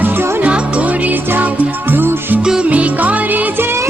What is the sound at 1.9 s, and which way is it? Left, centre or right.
Music, right.